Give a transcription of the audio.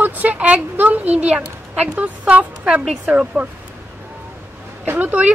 হচ্ছে একদম ইন্ডিয়ান, একদম সফট ফ্যাব্রিক্সের ওপর। এগুলো তৈরি।